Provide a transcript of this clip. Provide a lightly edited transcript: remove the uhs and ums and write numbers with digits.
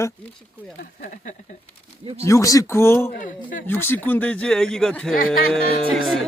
69요. 69? 69인데 이제 애기 같아.